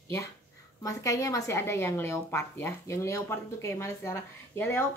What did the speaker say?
Ya, kayaknya masih ada yang leopard ya. Yang leopard itu kayak mana secara ya, leopard.